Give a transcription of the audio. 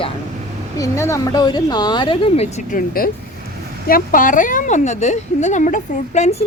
ആണ്. പിന്നെ നമ്മുടെ ഒരു നാരകം വെച്ചിട്ടുണ്ട്. ഞാൻ പറയാൻ വന്നത്, ഇന്ന് നമ്മുടെ ഫ്രൂട്ട് പ്ലാന്റ്സ്.